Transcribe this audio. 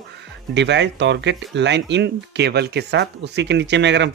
Device target line in cable के साथ। उसी के नीचे में अगर हम